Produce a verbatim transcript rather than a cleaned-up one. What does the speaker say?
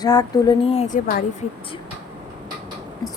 শাক তুলে নিয়ে এই যে বাড়ি ফিরছি।